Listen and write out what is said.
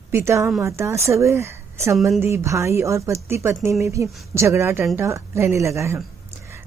पिता माता सब संबंधी भाई और पति पत्नी में भी झगड़ा टंटा रहने लगा है।